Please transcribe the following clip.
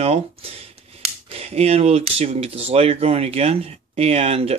And we'll see if we can get this lighter going again. And